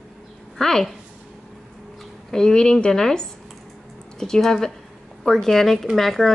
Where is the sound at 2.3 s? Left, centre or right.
Centre.